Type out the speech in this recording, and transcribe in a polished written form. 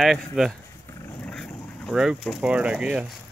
Half the rope apart, I guess.